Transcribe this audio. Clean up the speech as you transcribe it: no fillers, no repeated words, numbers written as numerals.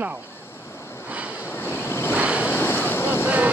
Now.